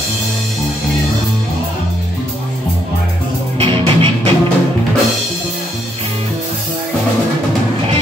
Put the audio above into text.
(no speech)